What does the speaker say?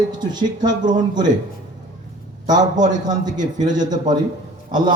কিছু শিক্ষা গ্রহণ করে তারপর এখান থেকে ফিরে যেতে পারি। আল্লাহ।